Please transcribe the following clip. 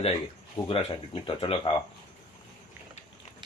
મજા આવી ગઈ ઘૂઘરા સેન્ડવિચ. મિત્રો, ચલો ખાવા.